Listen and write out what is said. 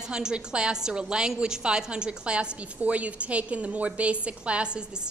500 class or a language 500 class before you've taken the more basic classes, the